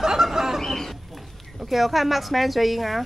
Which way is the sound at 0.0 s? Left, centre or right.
Centre.